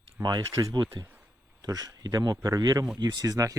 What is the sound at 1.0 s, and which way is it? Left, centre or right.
Speech, right.